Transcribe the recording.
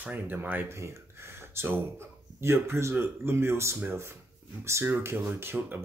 Framed, in my opinion. So, yeah, prisoner Lemuel Smith, serial killer, killed a